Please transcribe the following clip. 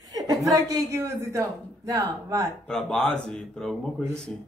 É pra quem que usa, então? Não, vai. Pra base, pra alguma coisa assim.